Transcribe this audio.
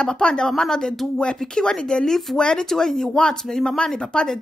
Papa and their mama no dey do well. Pikin when e dey live well, anything wey e want, im mama and im papa dey.